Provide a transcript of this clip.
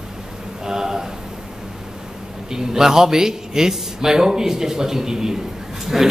I think My hobby is? My hobby is just watching TV.